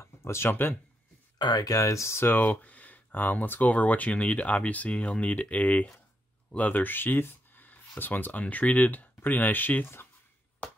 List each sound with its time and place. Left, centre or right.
0.0 s a sound: left
0.5 s speech: left
1.8 s speech: left
2.2 s speech: left